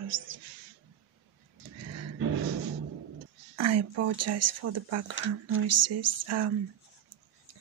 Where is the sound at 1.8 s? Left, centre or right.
Right.